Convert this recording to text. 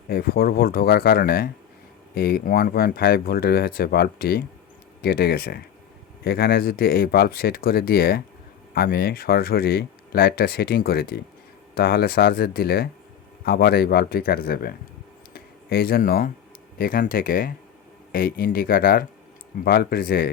এই 4 ভোল্ট ঢোকার কারণে এই 1.5 ভোল্টের হচ্ছে বাল্বটি কেটে গেছে। এখানে যদি এই বাল্ব সেট করে দিয়ে আমি সরাসরি লাইটটা সেটিং করে দিই, তাহলে চার্জের দিলে আবার এই বাল্বটি কেটে যাবে। এই জন্য এখান থেকে এই ইন্ডিকেটার বাল্বের যে